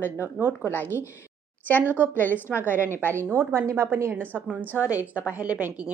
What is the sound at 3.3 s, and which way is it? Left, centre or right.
Speech, right.